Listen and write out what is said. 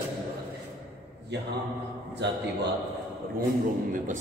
जातिवाद है। यहाँ जातिवाद रोम रोम में बस।